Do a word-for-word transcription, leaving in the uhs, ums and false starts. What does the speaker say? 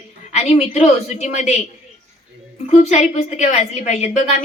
आणि मित्र, सुट्टीमध्ये खूप सारी पुस्तके वाचली पाहिजेत. बघ, आम्ही.